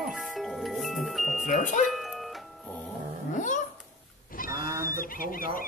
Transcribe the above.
Seriously? And the Poldark.